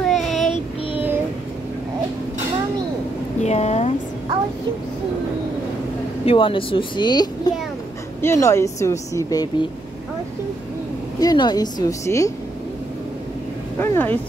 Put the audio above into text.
Mommy. Yes. Oh, sushi. You want a sushi? Yeah. You know it's sushi, baby. Oh, sushi. You know it's sushi. You know it's